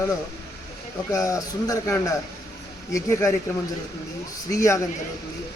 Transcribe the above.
ఒక సుందరకాండ యజ్ఞ కార్యక్రమం జరుగుతుంది, శ్రీయాగం జరుగుతుంది.